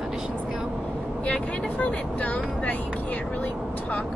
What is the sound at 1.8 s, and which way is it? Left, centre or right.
Speech, left.